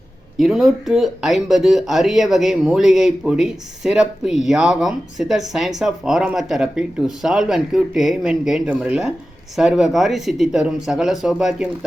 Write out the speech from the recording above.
250 அரிய வகை மூலிகை பொடி சிறப்பு யாகம், Siddhar science of aromatherapy to solve and cure to aim and கெயின்ற முறையில் சர்வகாரி சித்தி தரும், சகல சௌபாக்கியம்.